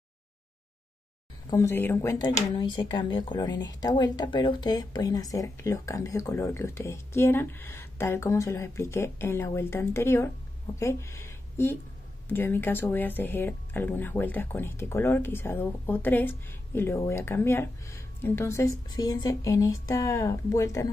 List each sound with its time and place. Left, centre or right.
1.5 s speech: centre